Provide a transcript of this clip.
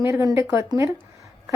ఉంటే కొత్తిమీర.